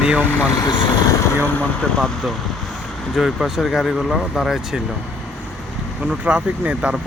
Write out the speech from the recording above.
নিয়ম মানতেছে, নিয়ম মানতে বাধ্য। যে ওই পাশের গাড়িগুলো দাঁড়ায় ছিল, কোনো ট্রাফিক নেই। তারপর।